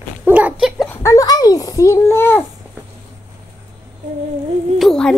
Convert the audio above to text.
Sakit, anu ai sini. Tuhan.